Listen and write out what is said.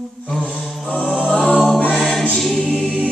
Oh, when Jesus.